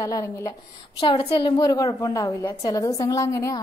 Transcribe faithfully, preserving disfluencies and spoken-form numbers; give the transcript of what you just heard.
അനങ്ങില്ല. പക്ഷെ അവിടെ ചെല്ലുമ്പോൾ ഒരു കുഴപ്പമുണ്ടാവില്ല. ചില ദിവസങ്ങൾ അങ്ങനെ.